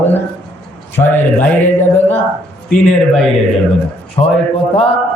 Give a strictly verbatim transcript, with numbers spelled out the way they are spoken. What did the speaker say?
না, ছয়ের বাইরে যাবে না, তিনের বাইরে যাবে না। ছয় কথা।